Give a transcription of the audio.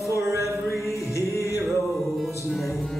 For every hero's name.